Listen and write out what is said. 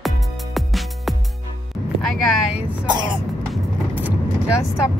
Hi guys, so just stopped.